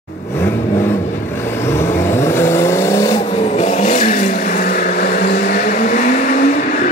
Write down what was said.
(no speech)